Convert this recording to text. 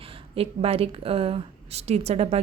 एक बारीक स्टीलचा डबा.